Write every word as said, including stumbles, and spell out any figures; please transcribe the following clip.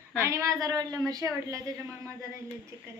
आणि माझा roll number शेवटला, त्याच्यामुळे माझा राहिलेलं चेक करायचं.